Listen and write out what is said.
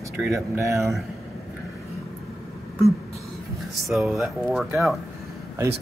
Straight up and down. Boop. So that will work out. I just